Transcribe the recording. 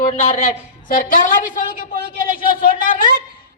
सोडणार नाही. सरकारला बी सळू की पळू केल्याशिवाय सोडणार नाही.